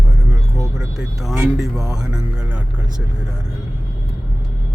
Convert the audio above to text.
பாருங்கள், கோபுரத்தை தாண்டி வாகனங்கள், ஆட்கள் செல்கிறார்கள்.